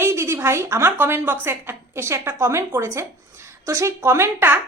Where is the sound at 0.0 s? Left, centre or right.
Right.